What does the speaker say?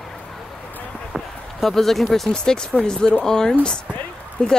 Papa's looking for some sticks for his little arms. We got